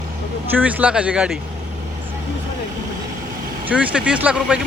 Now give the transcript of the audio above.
24 लाखाची गाडी, 24 ते 30 लाख रुपये.